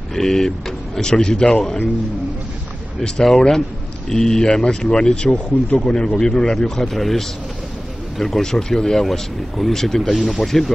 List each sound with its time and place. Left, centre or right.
0.1 s speech: centre
3.0 s speech: centre; by 5.9 s left
5.9 s speech: centre